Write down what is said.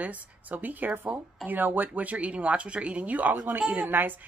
So be careful, you know, what you're eating. Watch what you're eating. You always want to eat a nice,